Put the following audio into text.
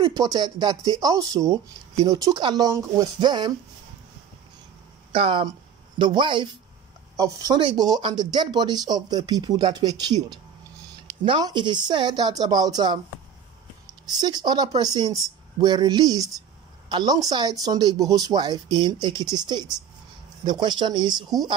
Reported that they also, took along with them the wife of Sunday Igboho and the dead bodies of the people that were killed. Now it is said that about 6 other persons were released alongside Sunday Igboho's wife in Ekiti State. The question is, who are